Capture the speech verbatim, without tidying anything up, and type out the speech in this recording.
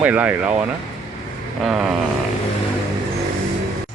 ไม่ไล่เราอะนะ อ่า